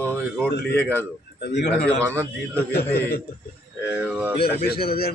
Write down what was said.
ఈ రోడ్లు ఇవే కాదు, కాసేపు అందరం దీంట్లోకి వెళ్ళి. రమేష్ గారు అదే.